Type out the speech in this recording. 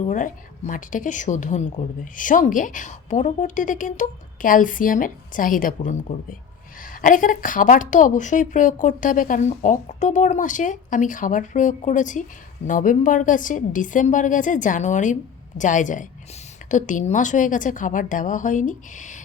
গোড়ায় মাটিটাকে শোধন করবে, সঙ্গে পরবর্তীতে কিন্তু ক্যালসিয়ামের চাহিদা পূরণ করবে। আর এখানে খাবার তো অবশ্যই প্রয়োগ করতে হবে, কারণ অক্টোবর মাসে আমি খাবার প্রয়োগ করেছি, নভেম্বর গেছে, ডিসেম্বর গেছে, জানুয়ারি যায় যায়, তো 3 মাস হয়ে গেছে খাবার দেওয়া হয়নি।